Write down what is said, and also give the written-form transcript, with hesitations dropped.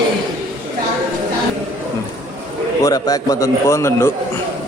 ಪೂರ ಪ್ಯಾಕ್ ಮತ್ತೊಂದು ಪೋಂದುಂಡು.